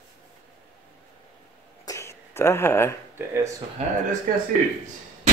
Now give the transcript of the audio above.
Titta här. Det är så här det ska se ut.